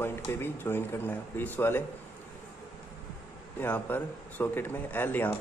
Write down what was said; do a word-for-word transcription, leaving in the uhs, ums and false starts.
Point पे भी join करना है। और इस वाले यहाँ पर सॉकेट में एल यहाँ।